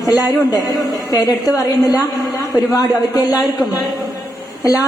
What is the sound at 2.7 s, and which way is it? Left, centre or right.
Speech, left.